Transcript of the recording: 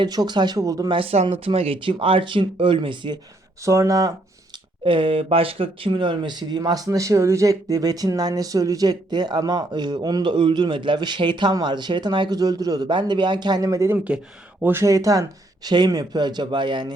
Çok saçma buldum. Ben size anlatıma geçeyim. Archie'nin ölmesi. Sonra başka kimin ölmesi diyeyim. Aslında şey ölecekti. Betty'nin annesi ölecekti ama onu da öldürmediler. Ve şeytan vardı. Şeytan herkes öldürüyordu. Ben de bir an kendime dedim ki o şeytan şey mi yapıyor acaba yani?